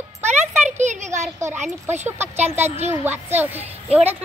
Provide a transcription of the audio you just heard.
परत सारखी हिरवीगार कर आणि पशुपक्ष्यांचा जीव वाचव, एवढंच.